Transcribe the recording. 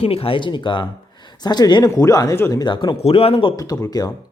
힘이 가해지니까 사실 얘는 고려 안 해줘도 됩니다. 그럼 고려하는 것부터 볼게요.